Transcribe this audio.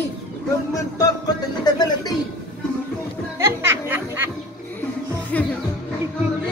Cứ mưn tốt có thể lên melody.